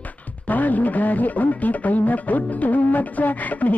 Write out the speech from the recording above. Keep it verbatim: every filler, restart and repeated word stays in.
పాలుగారి ఒంటి పైన పుట్టు మచ్చ.